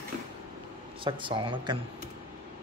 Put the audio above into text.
สักสองแล้วกัน